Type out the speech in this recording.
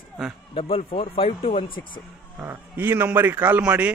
445216. ಈ ನಂಬರಿಗೆ ಕಾಲ್ ಮಾಡಿ.